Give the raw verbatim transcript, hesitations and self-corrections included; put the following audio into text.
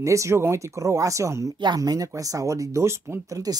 Nesse jogão entre Croácia e Armênia com essa odd de dois ponto trinta e cinco.